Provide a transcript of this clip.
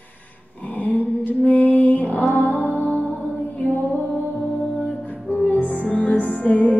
And may all your Christmases.